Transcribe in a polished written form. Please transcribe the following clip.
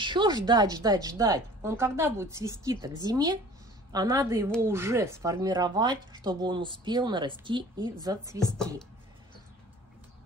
Еще ждать, ждать, ждать. Он когда будет цвести-то? К зиме? А надо его уже сформировать, чтобы он успел нарасти и зацвести.